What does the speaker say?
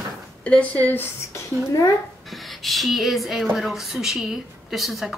This is Kina. She is a little sushi. This is like